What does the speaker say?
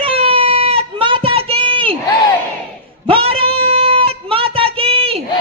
Mata ki! Bharat Mata ki!